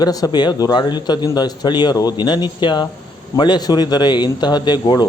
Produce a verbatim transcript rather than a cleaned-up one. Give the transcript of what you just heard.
ನಗರಸಭೆಯ ದುರಾಡಳಿತದಿಂದ ಸ್ಥಳೀಯರು ದಿನನಿತ್ಯ ಮಳೆ ಸುರಿದರೆ ಇಂತಹದ್ದೇ ಗೋಳು.